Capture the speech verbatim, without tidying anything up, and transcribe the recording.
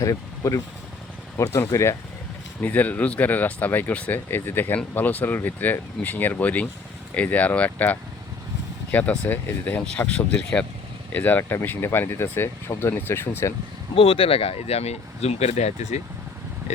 পরিবর্তন করে নিজের রোজগারের রাস্তা বাই করছে। এই যে দেখেন বালুচরের ভিতরে মিশিংয়ের বোরিং, এই যে আরও একটা ক্ষেত আছে, এই যে দেখেন শাকসবজির ক্ষেত, এই যে আর একটা মেশিন দিয়ে পানি দিতেছে, শব্দ নিশ্চয় শুনছেন। বহুত এলাকা, এই যে আমি জুম করে দেখাইতেছি।